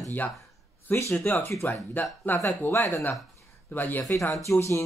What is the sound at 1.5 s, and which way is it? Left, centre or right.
Speech, left.